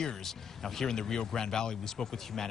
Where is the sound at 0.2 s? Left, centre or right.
Centre.